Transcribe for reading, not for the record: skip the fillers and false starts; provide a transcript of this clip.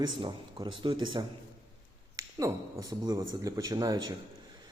Корисно, користуйтеся. Ну, особливо це для починаючих.